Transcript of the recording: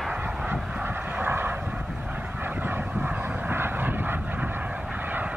(no speech)